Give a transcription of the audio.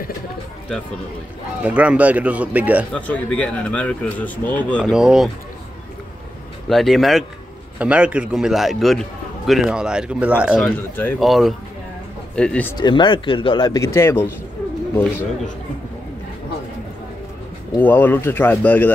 Definitely. The Grand Burger does look bigger. That's what you'd be getting in America as a small burger. I know. Like the America's gonna be like good and all that. It's gonna be like size of the table. All. America's got like bigger tables. Burgers. Oh, I would love to try a burger.